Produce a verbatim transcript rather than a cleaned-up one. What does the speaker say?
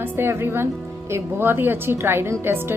नमस्ते एवरीवन, एक बहुत ही अच्छी tried and tested.